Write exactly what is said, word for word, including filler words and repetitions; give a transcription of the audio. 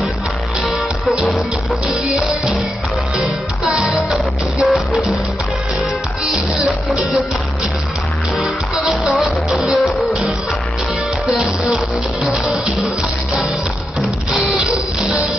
Por el tiempo que quiere, para todo yo, y de lo que todo, todo cambió. Se acabó la ilusión.